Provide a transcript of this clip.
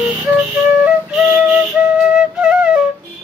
(no speech)